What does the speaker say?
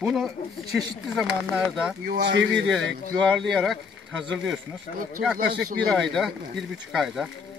Bunu çeşitli zamanlarda çevirerek, yuvarlayarak hazırlıyorsunuz. Yaklaşık bir ayda, 1,5 ayda.